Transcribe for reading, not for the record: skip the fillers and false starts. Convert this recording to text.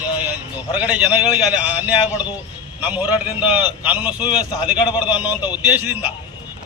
ಹೊರಗಡೆ ಜನಗಳಿಗೆ ಅನ್ಯಾಯ ಆಗಬಾರ್ದು, ನಮ್ಮ ಹೋರಾಟದಿಂದ ಕಾನೂನು ಸುವ್ಯವಸ್ಥೆ ಹದಗಾಡಬಾರ್ದು ಅನ್ನುವಂಥ ಉದ್ದೇಶದಿಂದ.